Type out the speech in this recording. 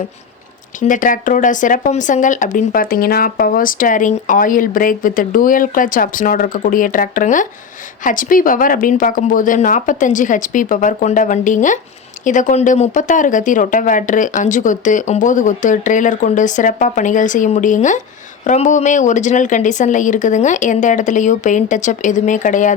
இந்த டிராக்டரோட சிறப்பம்சங்கள் அப்படின்னு பார்த்தீங்கன்னா power steering, oil brake with dual clutch ஆப்ஷனோட இருக்கக்கூடிய டிராக்டருங்க. ஹெச்பி பவர் அப்படின்னு பார்க்கும்போது 45 ஹெச்பி பவர் கொண்ட வண்டிங்க. இதை கொண்டு 36 கத்தி ரொட்டவேட்ரு, 5 கொத்து, 9 கொத்து ட்ரெய்லர் கொண்டு சிறப்பாக பணிகள் செய்ய முடியுங்க. ரொம்பவுமே ஒரிஜினல் கண்டிஷனில் இருக்குதுங்க. எந்த இடத்துலையும் பெயிண்ட் டச்சப் எதுவுமே கிடையாது.